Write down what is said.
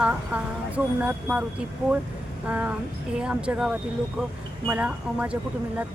सोमनाथ मारुती पोळ हे आमच्या गावातील लोक मला माझ्या कुटुंबाला.